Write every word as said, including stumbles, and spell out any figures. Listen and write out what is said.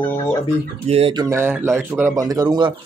तो अभी ये है कि मैं लाइट्स वगैरह बंद करूँगा।